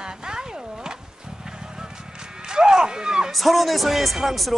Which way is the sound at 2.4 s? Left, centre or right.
Centre.